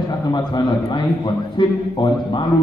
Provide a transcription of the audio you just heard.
Startnummer 203 von Finn und Manu.